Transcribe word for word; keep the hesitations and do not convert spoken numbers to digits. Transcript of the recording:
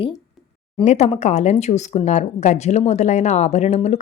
వెంటనే తమ కాళ్ళను చూసుకున్నారు. గజ్జెలు మొదలైన ఆభరణములు.